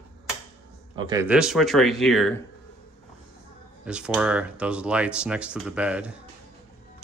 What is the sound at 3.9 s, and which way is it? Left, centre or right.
Speech, centre.